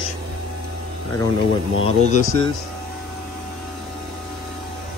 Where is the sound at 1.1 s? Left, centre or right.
Centre.